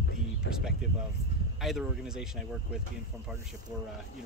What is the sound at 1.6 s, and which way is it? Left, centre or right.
Speech, centre.